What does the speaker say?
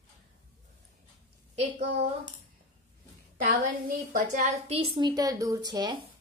એક ટાવરની 50-30 મીટર દૂર છે.